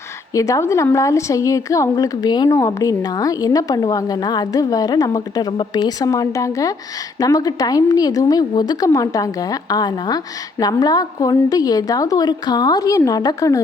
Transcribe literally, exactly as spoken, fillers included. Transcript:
ஏதாவது நம்மளால் செய்யக்கு அவங்களுக்கு வேணும் அப்படின்னா என்ன பண்ணுவாங்கன்னா, அது வேறு நம்மக்கிட்ட ரொம்ப பேச மாட்டாங்க, நமக்கு டைம்னு எதுவுமே ஒதுக்க மாட்டாங்க. ஆனால் நம்மளா கொண்டு ஏதாவது ஒரு காரியம் நடக்கணும்.